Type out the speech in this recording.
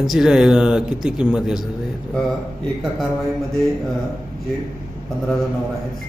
त्यांची किती किंमत आहे सर? एका कारवाईमध्ये जे 15 जनावर आहेत.